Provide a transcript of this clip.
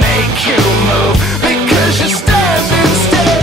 Make you move because you're standing still.